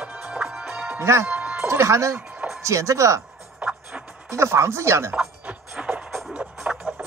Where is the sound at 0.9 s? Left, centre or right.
Right.